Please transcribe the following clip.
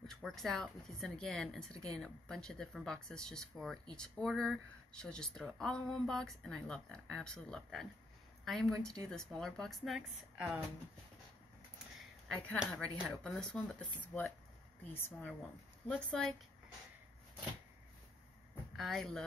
which works out because then again, instead of getting a bunch of different boxes just for each order, she'll just throw it all in one box, and I love that. I absolutely love that. I am going to do the smaller box next. I kind of already had opened this one, but this is what the smaller one looks like. I love